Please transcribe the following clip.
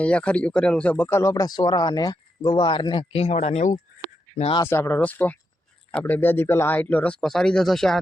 એક હરિયું કરેલું છે બકાલું આપણે સોરા ને ગવાર ને ઘીહોડા ને એવું. ને આ છે આપણો રસકો. આપણે 2 દી પહેલાં આ એટલો રસકો સારી દીધો છે.